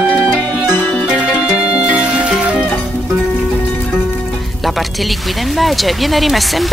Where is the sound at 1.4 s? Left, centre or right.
Right.